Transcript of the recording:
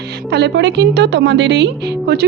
তাহলে পরে কিন্তু তোমাদের এই কচু।